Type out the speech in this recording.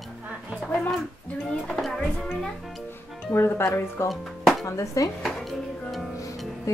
Wait, Mom, do we need to put the batteries in right now? Where do the batteries go? On this thing? I think it goes.